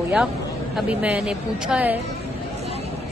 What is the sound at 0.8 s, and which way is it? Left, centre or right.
A woman's voice, centre.